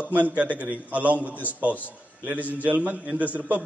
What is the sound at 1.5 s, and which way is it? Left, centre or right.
A man's voice, right.